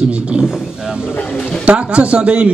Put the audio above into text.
छिमेकी। ताक्छ सधैँ।